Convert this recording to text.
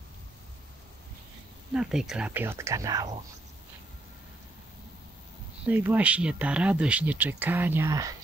Na tej klapie od kanału. No i właśnie ta radość nieczekania.